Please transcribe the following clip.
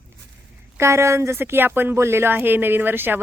कारण जसं की आपण बोललेलो आहे, नवीन वर्षावर.